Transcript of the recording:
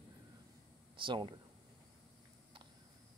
cylinder.